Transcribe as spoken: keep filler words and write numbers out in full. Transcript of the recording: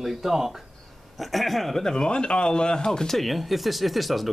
Dark. But never mind, I'll uh, I'll continue. If this if this doesn't look